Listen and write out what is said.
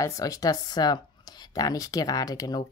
Als euch das da nicht gerade genug.